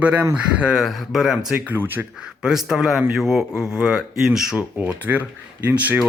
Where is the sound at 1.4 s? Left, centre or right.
Right.